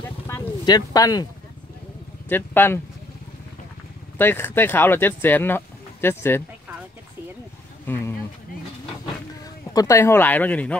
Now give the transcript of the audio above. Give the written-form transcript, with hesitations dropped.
7,000 7,000 ไต้ขาวเหรอ 700,000 เนาะ 700,000 ไต้ขาว 700,000 คนไต้เฮาหลายเนาะอยู่นี่เนาะ